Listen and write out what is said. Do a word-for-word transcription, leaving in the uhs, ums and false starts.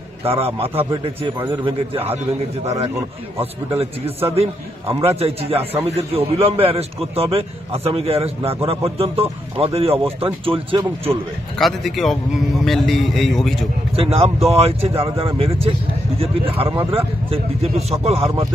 তারা মাথা ফেটেছে, পাঁজর ভেঙেছে, হাত ভেঙেছে, তারা এখন হসপিটালে চিকিৎসাধীন। আমরা চাইছি যে আসামিদেরকে অবিলম্বে অ্যারেস্ট করতে হবে। আসামিকে অ্যারেস্ট না করা পর্যন্ত আমাদের এই অবস্থান চলছে এবং চলবে। কাদের দিকে মেনলি এই অভিযোগ? সেই নাম দেওয়া হয়েছে, যারা যারা মেরেছে বিজেপির হারমাদরা, সেই বিজেপির সকল হারমাদদের।